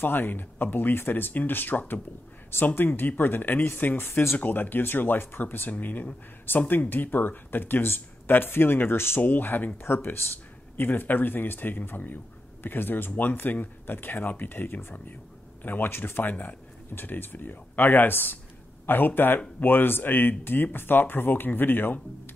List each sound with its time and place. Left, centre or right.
0.0 s speech: left
4.4 s speech: left
9.2 s speech: left